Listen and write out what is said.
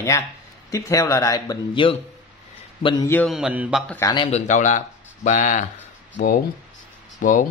Nha. Tiếp theo là đài Bình Dương. Bình Dương mình bắt tất cả anh em đường cầu là 3 4 4.